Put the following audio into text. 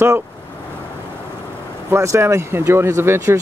So, Flat Stanley enjoying his adventures.